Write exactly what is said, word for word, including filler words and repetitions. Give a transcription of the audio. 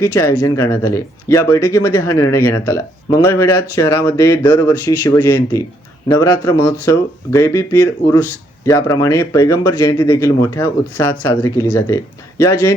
बैठकीचे आयोजन करण्यात आले. या बैठकीमध्ये हा निर्णय घेण्यात आला. मंगळवेढ्यात शहरामध्ये दरवर्षी शिवजयंती, नवरात्र महोत्सव, गैबी पीर उरूस याप्रमाणे पैगंबर जयंती देखील मोठ्या उत्साहात साजरी केली जाते. या जयंती.